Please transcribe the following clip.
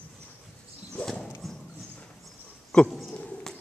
Go.